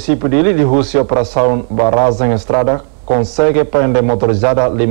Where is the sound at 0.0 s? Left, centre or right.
Centre.